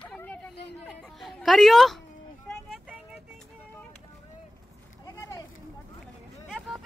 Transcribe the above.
करियो।